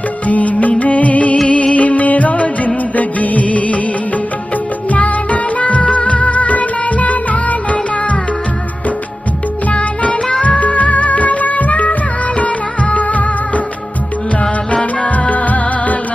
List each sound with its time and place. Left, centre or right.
0.3 s music: left
4.9 s music: left
9.7 s music: left
15.2 s music: left